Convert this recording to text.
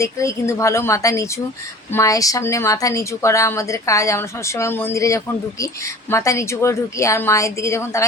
দেখলেই কিন্তু ভালো। মাথা নিচু, মায়ের সামনে মাথা নিচু করা আমাদের কাজ। আমরা সবসময় মন্দিরে যখন ঢুকি মাথা নিচু করে ঢুকি, আর মায়ের দিকে যখন তাকাই।